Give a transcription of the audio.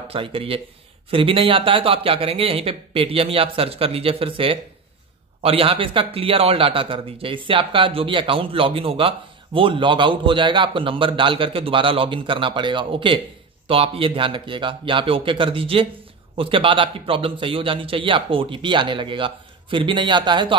Try करिए। फिर भी नहीं आता है तो आप क्या करेंगे, यहीं पे पेटीएम ही आप सर्च कर लीजिए फिर से, और यहाँ पे इसका clear all data कर दीजिए। इससे आपका जो भी अकाउंट लॉगिन होगा वो लॉग आउट हो जाएगा, आपको नंबर डाल करके दोबारा लॉगिन करना पड़ेगा। ओके, तो आप ये ध्यान रखिएगा, यहाँ पे ओके कर दीजिए। उसके बाद आपकी प्रॉब्लम सही हो जानी चाहिए, आपको OTP आने लगेगा। फिर भी नहीं आता है तो